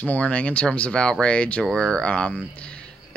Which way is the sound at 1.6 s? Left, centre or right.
Centre.